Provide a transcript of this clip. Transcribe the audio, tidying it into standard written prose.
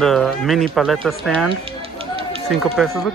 The mini paleta stand, 5 pesos. Look